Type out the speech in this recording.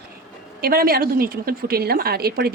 এবার আমি আরও 2 মিনিটের মতন ফুটিয়ে নিলাম। আর এরপরে